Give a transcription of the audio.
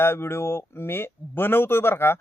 Video मी बनवतोय बरं का.